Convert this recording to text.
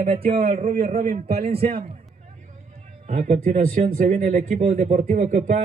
Metió el Rubio Robin Palencia. A continuación se viene el equipo Deportivo Copán.